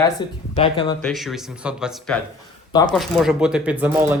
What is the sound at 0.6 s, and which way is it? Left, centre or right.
Speech, centre.